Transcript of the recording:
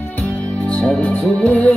장풍에.